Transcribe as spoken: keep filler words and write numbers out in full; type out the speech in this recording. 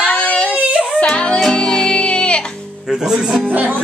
Sally! Here, this is.